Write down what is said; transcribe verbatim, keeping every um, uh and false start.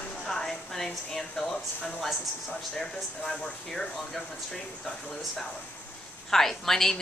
Hi, my name's Ann Phillips. I'm a licensed massage therapist and I work here on Government Street with Doctor Lewis Fowler. Hi, my name